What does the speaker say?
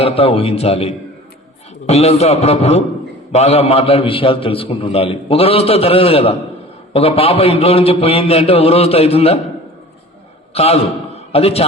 జాగ్రత్త వహించాలి. పిల్లలతో అప్పుడప్పుడు బాగా మాట్లాడి విషయాలు తెలుసుకుంటుండాలి. ఒక రోజుతో జరగదు కదా. ఒక పాప ఇంట్లో నుంచి పోయింది అంటే ఒక రోజుతో అవుతుందా? కాదు. అది.